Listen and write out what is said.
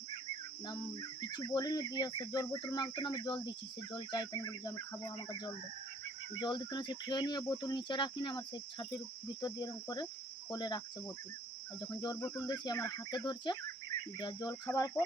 না, কিছু বলিনি। দিয়ে সে জল বোতল মাগতো না, আমি জল দিচ্ছি, সে জল চাইতো না, বলে যে আমি খাবো, আমাকে জল দাও। জল দিত না, সে খেয়ে নিয়ে বোতল নিচে রাখিনি, আমার সেই ছাতির ভিতর দিয়ে এরকম করে কোলে রাখছে বোতল। আর যখন জল বোতল দিয়ে সে আমার হাতে ধরছে, দিয়ে জল খাবার পর।